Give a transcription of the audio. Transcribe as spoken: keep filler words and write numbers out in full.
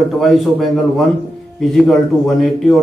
Twice of angle one is equal to one eighty और।